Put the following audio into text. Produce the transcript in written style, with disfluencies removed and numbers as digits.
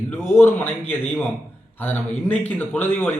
எல்லோரும் வணங்கிய தெய்வம். அதை நம்ம இன்னைக்கு இந்த குலதெய்வ.